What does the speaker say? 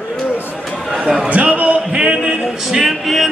Double-handed champion.